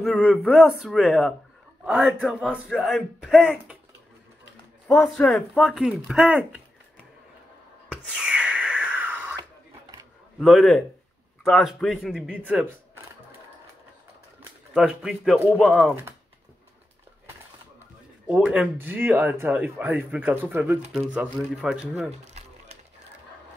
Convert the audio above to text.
Eine Reverse Rare. Alter, was für ein Pack. Was für ein fucking Pack. Leute, da sprechen die Bizeps. Da spricht der Oberarm. OMG, Alter. Ich bin gerade so verwirrt, ich bin also in die falschen Höhen.